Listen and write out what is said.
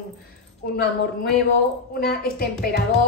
un amor nuevo, este emperador.